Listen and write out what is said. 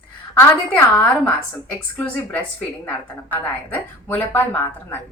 ആദ്യത്തെ 6 മാസം exclusive breast feeding നടത്തണം. അതായത് മുലപ്പാൽ മാത്രം നൽകണം.